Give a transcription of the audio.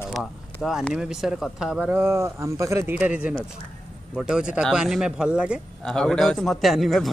ହଁ, ତ ଆନିମେ ବିଷୟରେ କଥା ହେବାର ଆମ ପାଖରେ ଦିଟା ରିଜନ୍ ଅଛି। ଗୋଟେ ହଉଛି ତାକୁ ଆନିମେ ଭଲ ଲାଗେ, ଆଉ ଗୋଟେ ହଉଛି ମତେ ଆନିମେ।